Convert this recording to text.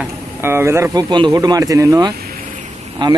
Weather proof ಒಂದು ಹುಡ್ ಮಾಡ್ತೀನಿ ಇನ್ನು. ಆಮೇಲೆ.